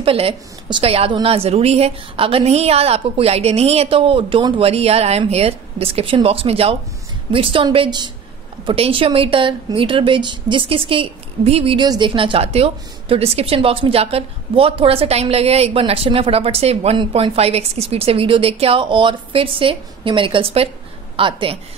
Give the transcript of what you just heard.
है उसका याद होना ज़रूरी है। अगर नहीं याद, आपको कोई आइडिया नहीं है तो don't worry यार, I am here. Description box में जाओ, Wheatstone bridge, potentiometer, metre bridge, जिस किसकी भी वीडियोस देखना चाहते हो तो डिस्क्रिप्शन बॉक्स में जाकर बहुत थोड़ा सा टाइम लगेगा, एक बार नटशेल में फटाफट से 1.5x की स्पीड से वीडियो देख के आओ और फिर से न्यूमेरिकल्स पर आते हैं।